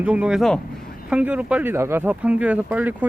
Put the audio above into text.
운정동에서 판교로 빨리 나가서 판교에서 빨리.